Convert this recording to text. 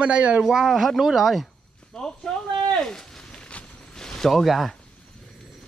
Bên đây là qua hết núi rồi. Tuột xuống đi. Chỗ gà.